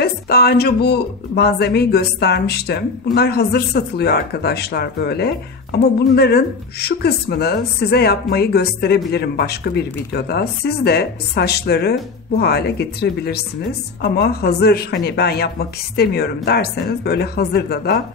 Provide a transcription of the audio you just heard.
Daha önce bu malzemeyi göstermiştim. Bunlar hazır satılıyor arkadaşlar böyle. Ama bunların şu kısmını size yapmayı gösterebilirim başka bir videoda. Siz de saçları bu hale getirebilirsiniz. Ama hazır, hani ben yapmak istemiyorum derseniz böyle hazırda da